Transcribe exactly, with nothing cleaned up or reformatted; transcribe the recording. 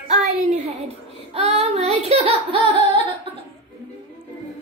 Oh, in your head. Oh my god.